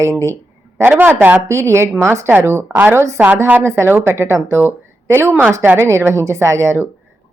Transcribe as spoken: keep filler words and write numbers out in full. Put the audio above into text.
అయింది. తర్వాత పీరియడ్ మాస్టారు ఆ రోజు సాధారణ సెలవు పెట్టడంతో తెలుగు మాస్టారే నిర్వహించసాగారు.